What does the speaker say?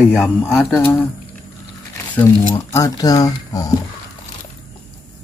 Ayam ada, semua ada. Oh.